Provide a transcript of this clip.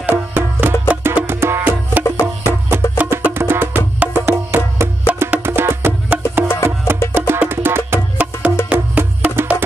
(no speech)